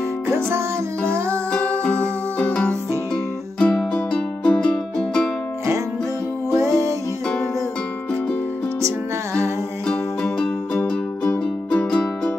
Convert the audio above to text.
'Cause I love you and the way you look tonight.